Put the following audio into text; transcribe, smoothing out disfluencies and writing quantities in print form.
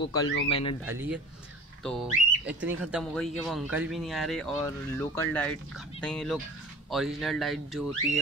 वो कल वो मैंने डाली है तो इतनी ख़त्म हो गई कि वो अंकल भी नहीं आ रहे। और लोकल डाइट खाते हैं ये लोग, ओरिजिनल डाइट जो होती है।